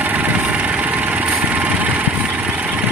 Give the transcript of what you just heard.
(no speech)